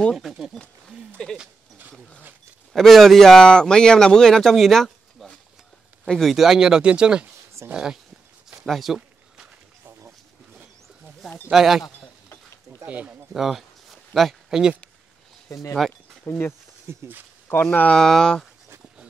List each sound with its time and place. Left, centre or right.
0.1 s speech: centre
1.2 s speech: centre
2.7 s speech: centre
6.3 s speech: centre
8.6 s a sound: centre
11.5 s speech: centre
12.8 s speech: right
13.3 s a sound: centre
15.5 s speech: left
16.3 s speech: left
16.8 s speech: right
17.6 s speech: centre
18.0 s speech: centre